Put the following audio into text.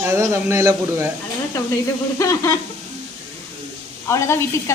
அதான் தம்ப்நெயிலாக போடுவேன். அதான் தம்ப்நெயில போடுவேன். அவ்வளோதான், வீட்டுக்கு.